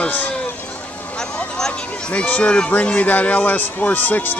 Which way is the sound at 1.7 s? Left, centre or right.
Left.